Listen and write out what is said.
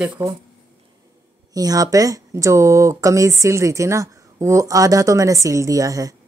देखो यहाँ पे जो कमीज़ सिल रही थी ना, वो आधा तो मैंने सिल दिया है।